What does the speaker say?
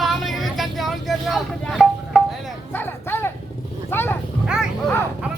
ஆம்பளைக்கு சந்தை அவனுக்கு தெரியல. Silent, silent, silent. ஏய், அவன்.